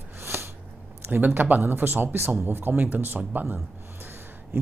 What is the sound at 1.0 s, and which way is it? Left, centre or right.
Speech, right.